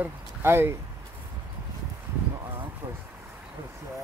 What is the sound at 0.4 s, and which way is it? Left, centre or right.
Speech, right.